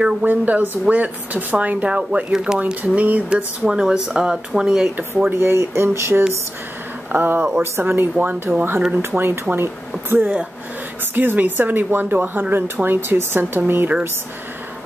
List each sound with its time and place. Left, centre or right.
0.2 s speech: right; by 2.6 s centre
2.6 s speech: right
5.3 s speech: right
7.1 s speech: right